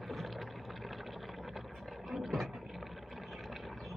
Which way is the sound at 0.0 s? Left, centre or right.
Centre.